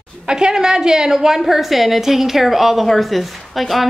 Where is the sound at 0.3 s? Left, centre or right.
Centre.